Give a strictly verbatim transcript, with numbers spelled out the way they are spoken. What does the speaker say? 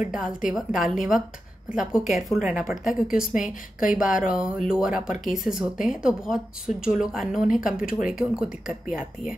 डालते वक्त डालने वक्त मतलब आपको केयरफुल रहना पड़ता है, क्योंकि उसमें कई बार lower upper cases होते हैं, तो बहुत जो लोग अननोन हैं कंप्यूटर को लेके उनको दिक्कत भी आती है।